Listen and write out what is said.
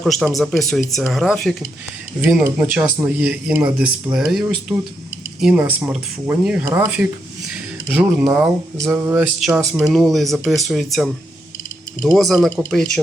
Також там записується графік, він одночасно є і на дисплеї ось тут, і на смартфоні. Графік, журнал за весь час минулий записується, доза накопичена.